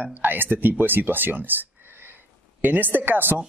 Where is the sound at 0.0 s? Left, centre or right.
Right.